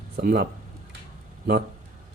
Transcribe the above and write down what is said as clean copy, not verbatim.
สำหรับ น็อต